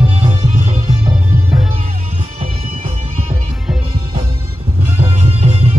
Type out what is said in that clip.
(no speech)